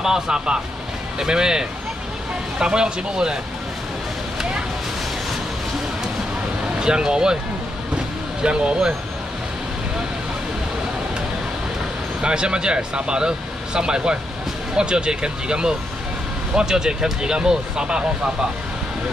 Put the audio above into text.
包300，欸妹妹，大尾用一部分的，一人5尾，一人5尾。来，啥物这？300多，300块。我招一个欠钱敢无？我招一个欠钱敢无？300块，300。